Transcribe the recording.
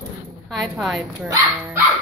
Hi, Piper.